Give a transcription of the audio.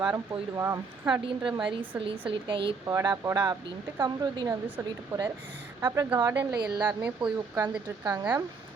வாரம் போயிடுவான் அப்படின்ற மாதிரி சொல்லியிருக்கேன். ஏய் போடா போடா அப்படின்ட்டு கம்ருதீன் வந்து சொல்லிட்டு போகிறாரு. அப்புறம் கார்டனில் எல்லாருமே போய் உட்காந்துட்டு இருக்காங்க.